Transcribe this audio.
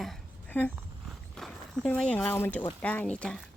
ฮะ มันเป็นว่าอย่างเรามันจะอดได้นี่จ้ะ